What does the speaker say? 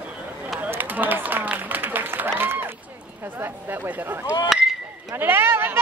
Was best friends with Because that way they don't. Run it out! Run it